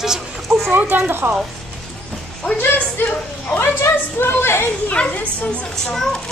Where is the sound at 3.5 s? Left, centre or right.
Left.